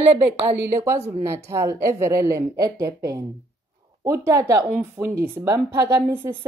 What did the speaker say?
Sele beqalile KwaZulu-Natal, eVerulam, eDurban. Utata uMfundisi bamphakamisise.